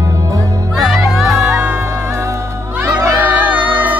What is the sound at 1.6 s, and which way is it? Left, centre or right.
Music, right.